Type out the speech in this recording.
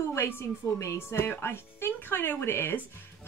Waiting for me, so I think I know what it is.